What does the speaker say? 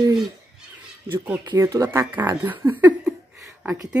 De coqueiro, tudo atacado. Aqui tem